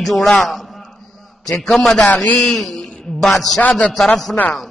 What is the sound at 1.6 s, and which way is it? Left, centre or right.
Music, centre.